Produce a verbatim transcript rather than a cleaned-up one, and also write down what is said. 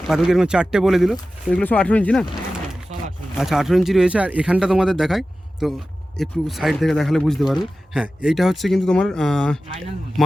বাদ বাকি এরকম চারটে বলে দিল। তো এগুলো সব আঠেরো ইঞ্চি না? হ্যাঁ, সব আঠেরো। আচ্ছা, আঠেরো ইঞ্চি রয়েছে। আর এখানটা তোমাদের দেখাই, তো একটু সাইড থেকে দেখালে বুঝতে পারবে। হ্যাঁ, এইটা হচ্ছে কিন্তু তোমার আহ, মাইনাস।